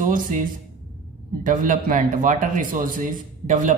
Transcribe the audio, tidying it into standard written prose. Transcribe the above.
Resources Development, Water Resources Development.